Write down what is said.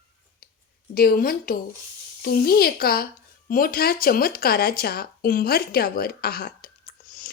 देव म्हणतो, तुम्ही एका मोठ्या चमत्काराच्या उंबरठ्यावर आहात.